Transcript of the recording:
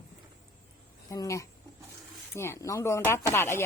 เป็นไง เนี่ย น้องดวงรักตลาดอาย